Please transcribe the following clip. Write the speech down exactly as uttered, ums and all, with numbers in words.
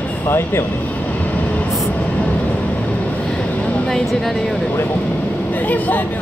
まあ相手よね。あんないじられよる。俺も。俺も。